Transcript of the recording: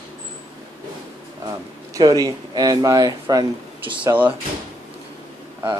Cody, and my friend Gisela.